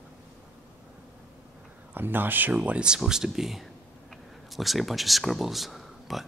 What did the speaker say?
I'm not sure what it's supposed to be. Looks like a bunch of scribbles, but.